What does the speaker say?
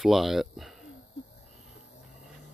Fly it.